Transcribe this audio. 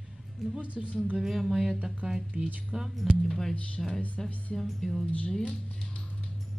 Ну вот, собственно говоря, моя такая печка, она небольшая совсем, LG.